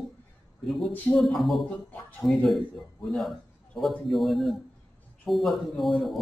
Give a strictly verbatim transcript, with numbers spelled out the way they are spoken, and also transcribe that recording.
그리고 치는 방법도 딱 정해져 있어요. 뭐냐, 저 같은 경우에는 초구 같은 경우에는.